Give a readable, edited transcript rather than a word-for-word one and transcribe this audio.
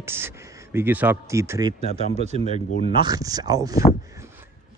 Wie gesagt, die treten ja dann bloß immer irgendwo nachts auf.